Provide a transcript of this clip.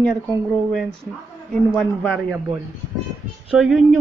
Congruence in one variable. So, yun yung